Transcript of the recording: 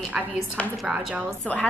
I've used tons of brow gels, so it has